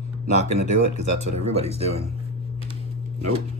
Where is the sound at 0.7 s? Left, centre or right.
Right.